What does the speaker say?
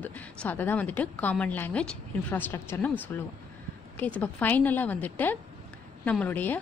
So அதை தான் வந்துட்டு காமன் லாங்குவேஜ் இன்ஃப்ராஸ்ட்ரக்சர்னு நம்ம சொல்லுவோம். ஓகே, இப்போ ஃபைனலாக வந்துட்டு நம்மளுடைய